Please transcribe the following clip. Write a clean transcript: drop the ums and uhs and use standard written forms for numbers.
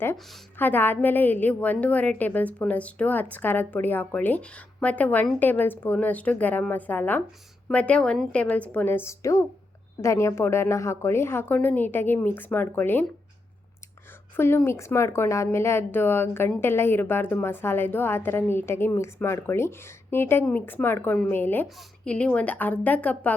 ಅದಾದಮೇಲೆ ಇಲ್ಲಿ 1.5 ಟೇಬಲ್ ಸ್ಪೂನಷ್ಟು ಅಚ್ಚ ಖಾರದ ಪುಡಿ ಹಾಕ್ಕೊಳ್ಳಿ. ಮತ್ತು 1 ಟೇಬಲ್ ಸ್ಪೂನಷ್ಟು ಗರಂ ಮಸಾಲ ಮತ್ತು 1 ಟೇಬಲ್ ಸ್ಪೂನಷ್ಟು ಧನಿಯಾ ಪೌಡರ್ನ ಹಾಕ್ಕೊಳ್ಳಿ. ಹಾಕ್ಕೊಂಡು ನೀಟಾಗಿ ಮಿಕ್ಸ್ ಮಾಡ್ಕೊಳ್ಳಿ. ಫುಲ್ಲು ಮಿಕ್ಸ್ ಮಾಡ್ಕೊಂಡಾದಮೇಲೆ ಅದು ಗಂಟೆಲ್ಲ ಇರಬಾರ್ದು ಮಸಾಲೆದು, ಆ ಥರ ನೀಟಾಗಿ ಮಿಕ್ಸ್ ಮಾಡ್ಕೊಳ್ಳಿ. ನೀಟಾಗಿ ಮಿಕ್ಸ್ ಮಾಡ್ಕೊಂಡ್ಮೇಲೆ ಇಲ್ಲಿ ಒಂದು ಅರ್ಧ ಕಪ್.